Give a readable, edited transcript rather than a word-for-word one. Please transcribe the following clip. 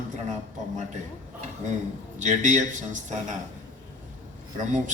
આમંત્રણ આપવા માટે હું જેડીએફ સંસ્થાના પ્રમુખ.